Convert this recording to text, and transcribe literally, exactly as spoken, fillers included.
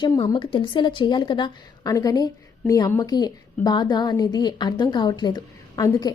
మా అమ్మకి తెలిసేలా చేయాలి కదా అనగానే, మీ అమ్మకి బాధ అనేది అర్థం కావట్లేదు, అందుకే.